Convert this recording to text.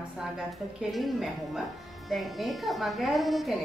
ගසාගත්ත කෙලින් මැහුම. දැන් මේක මග ඇරුණු කෙනෙක්.